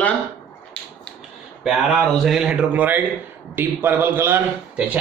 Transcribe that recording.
Para rosenyl hydrochloride, deep purple colour. त्याच्या.